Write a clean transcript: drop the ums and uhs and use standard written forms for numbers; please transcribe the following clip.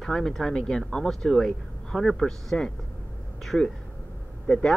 Time and time again, almost to 100% truth, that that